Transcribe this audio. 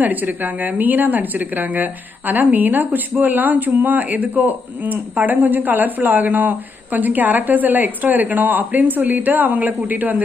நடிச்சிருக்காங்க, மீனா நடிச்சிருக்கிறாங்க. ஆனா மீனா குஷ்பு எல்லாம் சும்மா எதுக்கோ படம் கொஞ்சம் கலர்ஃபுல் ஆகணும், கொஞ்சம் கேரக்டர்ஸ் எல்லாம் எக்ஸ்ட்ரா இருக்கணும் அப்படின்னு சொல்லிட்டு அவங்கள கூட்டிட்டு வந்து.